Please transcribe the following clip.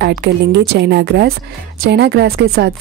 Add कर लेंगे China grass. China grass के साथ।